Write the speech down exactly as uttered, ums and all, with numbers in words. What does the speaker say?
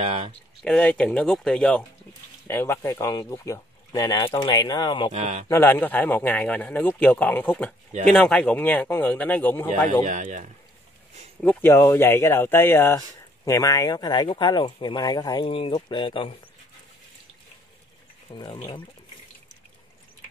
Dạ. Cái chừng nó rút từ vô để bắt cái con rút vô. Nè nè, con này nó một à. nó lên có thể một ngày rồi nè, nó rút vô còn khúc nè. Dạ. Chứ nó không phải rụng nha, có người người ta nói rụng không phải rụng. dạ, Dạ, dạ. Rút vô vậy cái đầu tới uh, ngày mai nó có thể rút hết luôn, ngày mai có thể rút được con con ốm ốm.